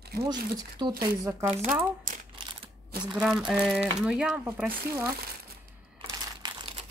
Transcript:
Может быть, кто-то и заказал, но я попросила.